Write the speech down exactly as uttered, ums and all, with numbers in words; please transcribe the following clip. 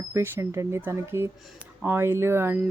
Patient అండి. తనకి oil and.